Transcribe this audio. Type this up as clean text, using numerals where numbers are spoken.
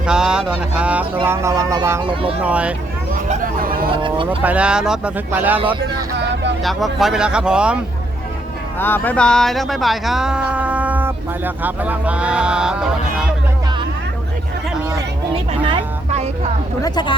ครับระวังนะครับระวังระวังระวังหลบหลบหน่อย โอ้รถไปแล้วรถบันทึกไปแล้วรถ จากเวิร์กพอยต์ไปแล้วครับผม bye bye แล้ว bye bye ครับไปแล้วครับไปแล้วครับระวังนะครับ แค่นี้แหละพรุ่งนี้ไปไหม ไปค่ะ ศูนย์ราชการ